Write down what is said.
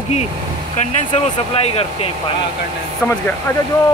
की कंडेंसर वो सप्लाई करते हैं पानी। समझ गया। अच्छा, जो।